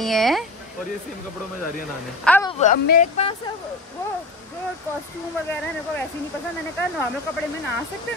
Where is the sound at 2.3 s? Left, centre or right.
Centre.